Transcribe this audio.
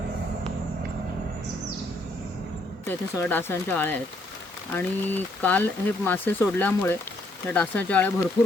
इथे सगळ्या डासांच्या आळ्या आहेत आणि काल हे मासे सोडल्यामुळे त्या डासांच्या आळ्या भरपूर.